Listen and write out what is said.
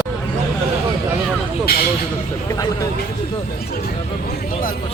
কালো মানুষ তো কালো হয়ে যাচ্ছে।